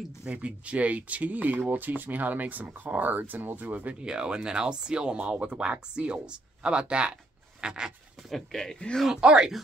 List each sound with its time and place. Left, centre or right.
0.2 s speech: right
4.0 s speech: centre
7.6 s a sound: centre
8.4 s speech: centre
8.7 s speech: left
9.1 s speech: centre